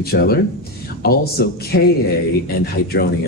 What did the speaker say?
Each other. Also, Ka and hydronium.